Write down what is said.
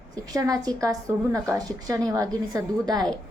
शिक्षणाची कास सोडू नका. शिक्षण हे वाघिणीचं दूध आहे.